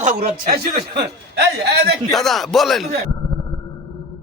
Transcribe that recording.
দাদা বলেন।